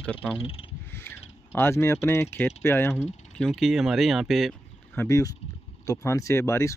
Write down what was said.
करता हूँ। आज मैं अपने खेत पे आया हूँ क्योंकि हमारे यहाँ पे अभी उस तूफान से बारिश।